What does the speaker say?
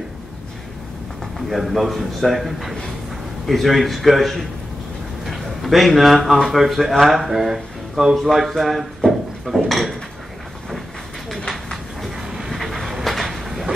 You have the motion second. Is there any discussion? Being none, all in favor say aye. Aye. Opposed, like sign. Motion carried.